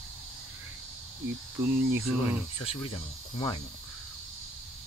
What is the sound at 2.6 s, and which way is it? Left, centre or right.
Cricket, centre.